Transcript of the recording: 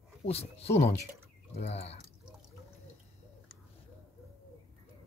Usunąć.